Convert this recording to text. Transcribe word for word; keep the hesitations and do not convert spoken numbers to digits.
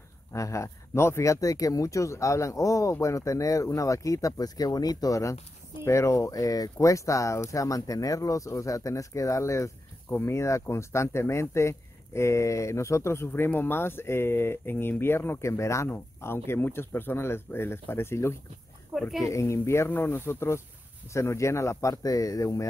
Ajá. No, fíjate que muchos hablan, oh, bueno, tener una vaquita, pues qué bonito, ¿verdad? Sí. Pero eh, cuesta, o sea, mantenerlos, o sea, tenés que darles comida constantemente. Eh, nosotros sufrimos más eh, en invierno que en verano, aunque muchas personas les, eh, les parece ilógico. porque ¿Por qué? En invierno nosotros se nos llena la parte de humedad.